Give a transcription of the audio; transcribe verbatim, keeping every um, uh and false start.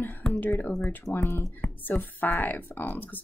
hundred over twenty, so five ohms, because